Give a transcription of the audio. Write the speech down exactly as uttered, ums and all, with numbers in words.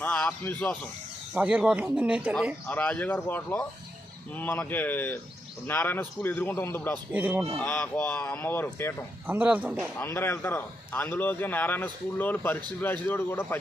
ఆ ఆత్మవిశ్వాసం. రాజుగారి కోటలో ఉందండి తల్లి. ఆ రాజాగారి కోటలో మనకి నారాయణ స్కూల్ ఎదుర్కొంటూ ఉంది ఇప్పుడు ఆ స్కూల్. ఎదుర్కొంటాం. ఆ కో- అమ్మవారు పీఠం. అందరూ వెళ్తుంటారు. అందరూ వెళ్తారు. అందులోకి నారాయణ స్కూల్లో పరీక్షలు రాసేవాడు కూడా.